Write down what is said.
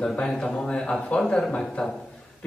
در بین تمام اطفال در مکتب.